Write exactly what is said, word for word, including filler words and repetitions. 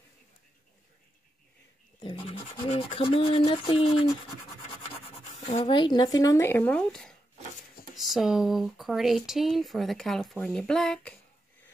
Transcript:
thirty-three, come on, nothing. All right, nothing on the emerald. So card eighteen for the California Black.